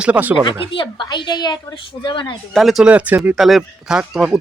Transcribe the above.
আসলে 500 পাবে না। লাঠি দিয়ে বাইরে একেবারে সোজা বানায় দেবো। তাহলে চলে যাচ্ছি আমি, তাহলে থাক তোমার।